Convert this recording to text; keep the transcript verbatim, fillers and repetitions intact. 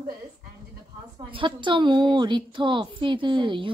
사 점 오 리터 feed.